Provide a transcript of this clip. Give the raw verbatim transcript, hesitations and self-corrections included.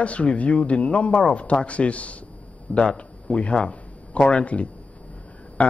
Let's review the number of taxes that we have currently.